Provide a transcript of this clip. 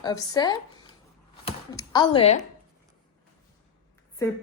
Все. Але Це.